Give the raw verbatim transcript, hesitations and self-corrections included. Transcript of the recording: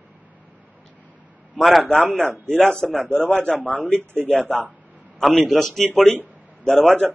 મારા ગામના દેરાસરના દરવાજા માંગલિક થઈ ગયા હતા. આમની દ્રષ્ટિ પડી, દરવાજા.